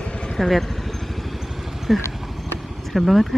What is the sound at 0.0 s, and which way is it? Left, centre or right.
Vehicle, left.